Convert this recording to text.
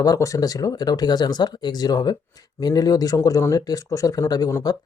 বারবার কোশ্চেনটা ছিল, এটাও ঠিক আছে, অ্যান্সার X0 হবে। মেন্ডেলীয় দ্বিসংকর জননের টেস্ট ক্রসের ফেনোটাইপিক অনুপাত।